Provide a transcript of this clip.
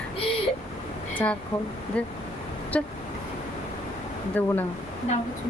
ছাড়, খোল, দে, চল, দেবো না। দাও কিছু।